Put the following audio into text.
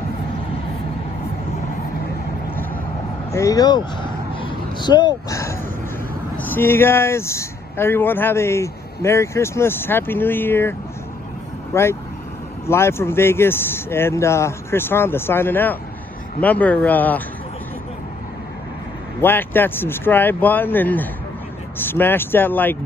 There you go. So, see you guys. Everyone have a Merry Christmas, Happy New Year. Right, live from Vegas, and Chris Honda signing out. Remember, whack that subscribe button and smash that like